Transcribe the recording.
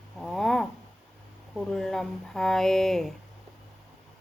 อ๋อ คุณลำไพ